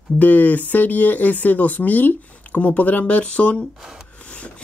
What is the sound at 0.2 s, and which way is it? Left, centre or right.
Speech, left.